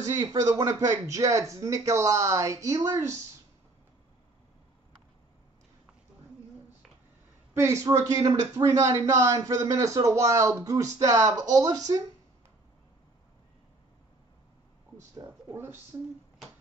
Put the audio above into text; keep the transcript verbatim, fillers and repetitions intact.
For the Winnipeg Jets, Nikolaj Ehlers. Base rookie number to three ninety-nine for the Minnesota Wild, Gustav Olofsson. Gustav Olofsson.